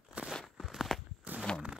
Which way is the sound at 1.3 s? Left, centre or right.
Right.